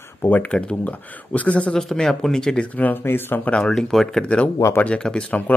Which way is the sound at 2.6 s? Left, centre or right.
Left.